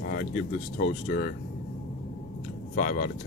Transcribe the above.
I'd give this toaster 5 out of 10.